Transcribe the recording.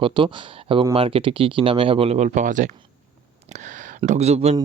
কত এবং মার্কেটে কী কী নামে অ্যাভেলেবল পাওয়া যায়। ডক্সোপেন।